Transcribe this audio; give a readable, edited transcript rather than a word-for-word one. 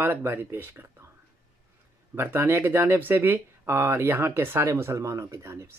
मुबारकबादी पेश करता हूँ, बरतानिया की जानिब से भी और यहाँ के सारे मुसलमानों की जानिब से।